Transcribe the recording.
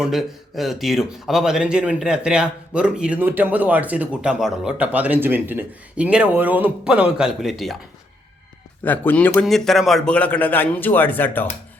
കൊണ്ട് തീരും. അപ്പോൾ 15 മിനിറ്റിന് എത്രയാണ്? വെറും 250 വാട്ട്സ് ഇത് കൂട്ടാൻ പാടുള്ളൂ കേട്ടോ 15 മിനിറ്റിന്. ഇങ്ങനെ ഓരോന്നും ഇപ്പം നമുക്ക് കാൽക്കുലേറ്റ് ചെയ്യാം. ഇതാ കുഞ്ഞു കുഞ്ഞു ഇത്തരം ബൾബുകളൊക്കെ ഉണ്ട്. 5 വാട്ട്സ് കേട്ടോ.